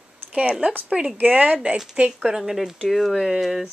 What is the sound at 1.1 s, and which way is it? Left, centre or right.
Speech, right.